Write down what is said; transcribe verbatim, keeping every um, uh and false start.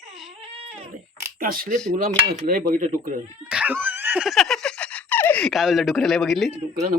कसले तुला मी लय बघितलं डुकर. काय बोलला, डुकरं लय बघितली? डुकरं.